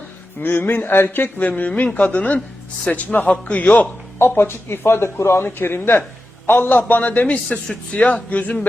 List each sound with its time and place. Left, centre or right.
0.4 s a man's voice: left
4.2 s speech: left
6.5 s a man's voice: left